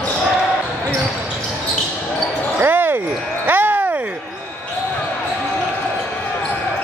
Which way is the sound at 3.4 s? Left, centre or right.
Right.